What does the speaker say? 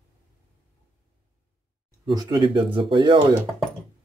Ну что, ребят, запаял я.